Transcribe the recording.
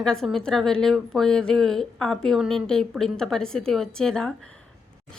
సుమిత్ర వెళ్ళిపోయేది ఆపి ఉండింటే ఇప్పుడు ఇంత పరిస్థితి వచ్చేదా?